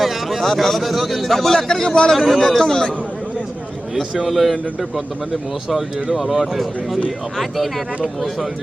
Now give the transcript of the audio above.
డబ్బులు ఎక్కడికి పోలేదండి, మొత్తం ఉన్నాయి. దేశంలో ఏంటంటే కొంతమంది మోసాలు చేయడం అలవాటు అయిపోయింది. అబద్ధాలు చెప్పడం, మోసాలు.